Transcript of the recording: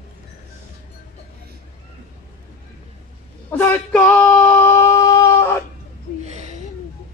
Aside guard!